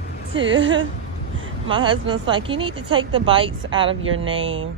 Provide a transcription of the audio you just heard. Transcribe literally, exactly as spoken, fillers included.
To my husband's like, you need to take the bites out of your name.